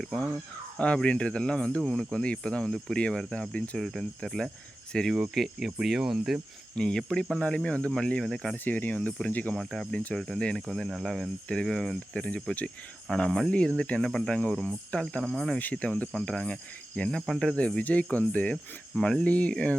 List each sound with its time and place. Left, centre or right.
0.0 s speech: centre
5.3 s speech: centre
6.7 s speech: centre
8.5 s speech: left
9.0 s speech: centre
9.6 s speech: centre
9.9 s speech: left
10.2 s speech: centre
11.0 s speech: centre
11.4 s speech: centre
15.2 s speech: centre
15.5 s speech: left
17.2 s speech: centre
17.4 s speech: centre